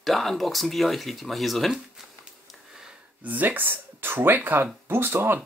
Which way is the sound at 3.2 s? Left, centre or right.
Right.